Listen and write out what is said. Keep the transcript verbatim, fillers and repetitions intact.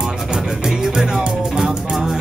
I believe in all my might.